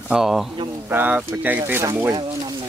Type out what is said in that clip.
អូ ប្រើបច្ចេកទេសតែមួយ។